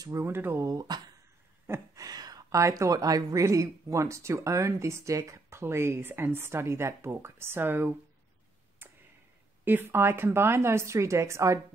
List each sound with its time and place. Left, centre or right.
0.2 s speech: right
0.7 s speech: right
2.0 s a sound: right
2.5 s speech: right
9.7 s speech: right